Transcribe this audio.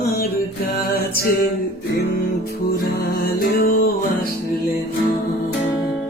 কাছে দিন ফুরালেও আসলে না।